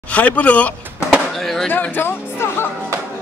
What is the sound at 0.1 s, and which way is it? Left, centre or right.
Speech, left.